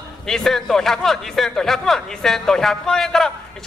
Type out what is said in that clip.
2000と100万、2000と100万、2000と100万円から。